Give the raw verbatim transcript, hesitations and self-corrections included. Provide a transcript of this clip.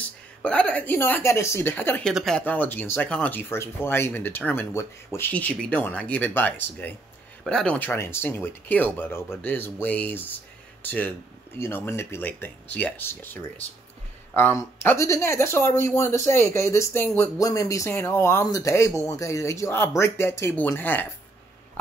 But I, you know, I gotta see the, I gotta hear the pathology and psychology first before I even determine what, what she should be doing. I give advice, okay? But I don't try to insinuate to kill, but oh, but there's ways to, you know, manipulate things. Yes, yes, there is. Um, other than that, that's all I really wanted to say, okay? This thing with women be saying, oh, I'm the table, okay? I'll break that table in half.